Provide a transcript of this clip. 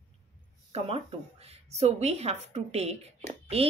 comma 2. So we have to take A.